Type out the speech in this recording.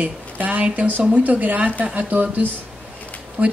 Tá? Então, sou muito grata a todos.